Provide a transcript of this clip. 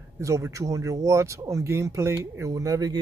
It's over 200 watts. On gameplay, it will navigate.